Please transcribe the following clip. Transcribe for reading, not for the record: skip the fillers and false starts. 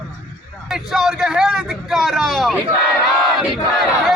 ಅಮಿತ್ ಶಾ ಅವ್ರಿಗೆ ಹೇಳಿ ಧಿಕ್ಕಾರ.